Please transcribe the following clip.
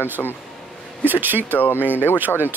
Some these are cheap though. I mean, they were charging